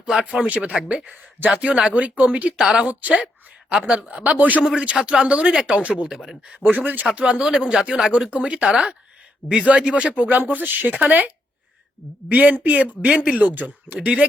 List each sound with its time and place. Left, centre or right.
0.4 s speech: right
2.6 s speech: centre
2.9 s speech: right
3.7 s speech: centre
4.2 s speech: right
4.8 s speech: right
6.6 s speech: right
12.3 s speech: right
13.4 s speech: right